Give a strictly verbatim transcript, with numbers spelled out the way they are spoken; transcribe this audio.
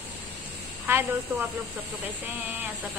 हाय दोस्तों, आप लोग सब तो कैसे हैं? आशा।